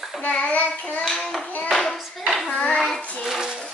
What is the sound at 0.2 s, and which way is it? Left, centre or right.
Child singing, left.